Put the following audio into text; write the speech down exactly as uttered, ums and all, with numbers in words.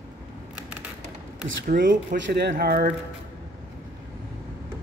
The screw, push it in hard.